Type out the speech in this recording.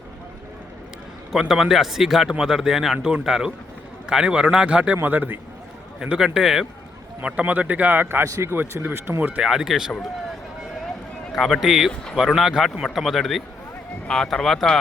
కొంతమంది అస్సీ ఘాట్ మొదటిది అని అంటూ ఉంటారు, కానీ వరుణాఘాటే మొదటిది. ఎందుకంటే మొట్టమొదటిగా కాశీకి వచ్చింది విష్ణుమూర్తి ఆదికేశవుడు. కాబట్టి వరుణాఘాట్ మొట్టమొదటిది. ఆ తర్వాత